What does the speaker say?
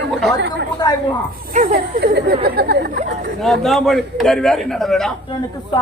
மொத்தம் பூத்தாய் போலாம். நான் தான் பண்ணி. சரி, வேற என்ன வேணும்? எனக்கு.